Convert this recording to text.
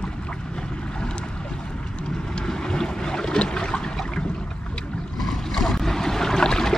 (no speech)